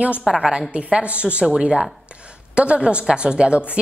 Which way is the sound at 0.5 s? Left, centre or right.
Right.